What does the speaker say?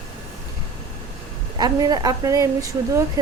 আপনারা এমনি শুধুও।